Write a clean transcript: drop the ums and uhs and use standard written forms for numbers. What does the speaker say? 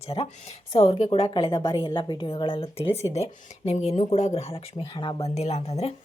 ವಿಚಾರ. ಸೊ ಅವ್ರಿಗೆ ಕೂಡ ಕಳೆದ ಬಾರಿ ಎಲ್ಲ ವೀಡಿಯೋಗಳಲ್ಲೂ ತಿಳಿಸಿದ್ದೆ, ನಿಮಗೆ ಇನ್ನೂ ಕೂಡ ಗೃಹಲಕ್ಷ್ಮಿ ಹಣ ಬಂದಿಲ್ಲ ಅಂತಂದರೆ.